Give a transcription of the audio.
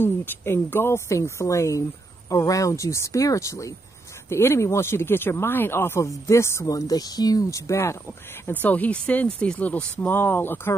Engulfing flame around you spiritually. The enemy wants you to get your mind off of this one, the huge battle. And so he sends these little small occurrences.